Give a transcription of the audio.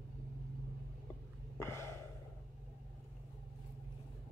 (no speech)